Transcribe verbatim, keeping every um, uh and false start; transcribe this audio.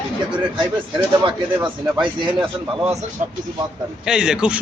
ভিক্ষা করে খাইবে, ছেড়ে দেবা কেঁদে বাঁচি না ভাই, যেখানে আছেন ভালো আছেন, সবকিছু বাদ দেন। এই যে খুব।